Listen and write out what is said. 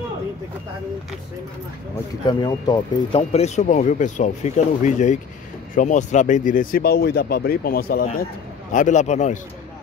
Olha que caminhão top. Então, um preço bom, viu, pessoal? Fica no vídeo aí. Deixa eu mostrar bem direito. Esse baú aí dá pra abrir, pra mostrar lá dentro? Abre lá pra nós.